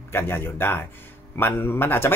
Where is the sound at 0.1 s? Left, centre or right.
Left.